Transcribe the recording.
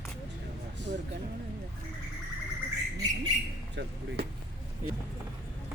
चल पुढे.